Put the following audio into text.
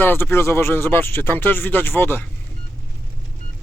Teraz dopiero zauważyłem, zobaczcie, tam też widać wodę.